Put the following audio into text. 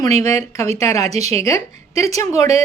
முனைவர் கவிதா ராஜசேகர், திருச்செங்கோடு.